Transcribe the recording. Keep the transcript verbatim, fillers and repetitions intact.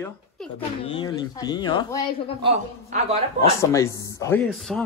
Cabelinho limpinho, ó. Ó, agora pode. Nossa, mas olha só.